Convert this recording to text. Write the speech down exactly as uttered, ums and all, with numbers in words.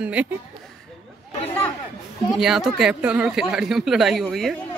में। यहाँ तो कैप्टन और खिलाड़ियों में लड़ाई हो गई है।